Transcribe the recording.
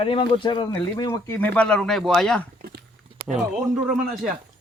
Kani man gud, Sir Arnel, di mo yung makimibala na buaya. Pundo ra man na siya.